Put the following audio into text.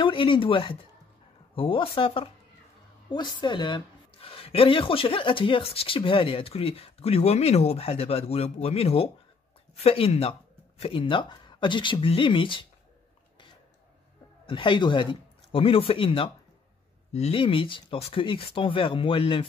هو ال ln د واحد؟ هو صفر والسلام. غير هي خوتي، غير هي خصك تكتبها ليها، تقول لي هو منه، بحال دابا تقول ومنه فإن غتجي تكتب limite، نحيدو هادي، ومنه فإن limite lorsque x tend vers moins.